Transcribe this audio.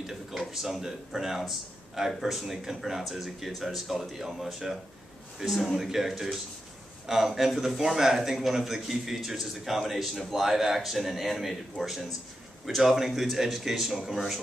Difficult for some to pronounce. I personally couldn't pronounce it as a kid, so I just called it the Elmo Show, based on one of the characters. And for the format, I think one of the key features is the combination of live action and animated portions, which often includes educational commercials.